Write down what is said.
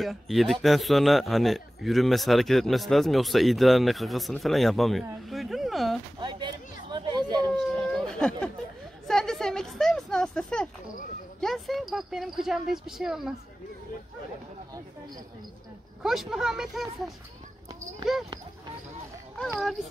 Yedikten sonra hani yürümesi, hareket etmesi lazım, yoksa idrarını, kakasını falan yapamıyor. Duydun mu? Ay benim kızıma benzermiş. Sen de sevmek ister misin hasta? Sev. Gel sev. Bak benim kucağımda hiçbir şey olmaz. Koş Muhammed Ensar. Gel. Aa, abi.